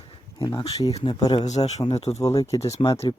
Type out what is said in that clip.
Інакше їх не перевезеш, вони тут великі, десь метрів.